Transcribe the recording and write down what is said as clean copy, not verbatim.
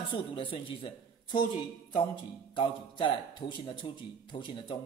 数独的顺序是初级、中级、高级，再来图形的初级、图形的中。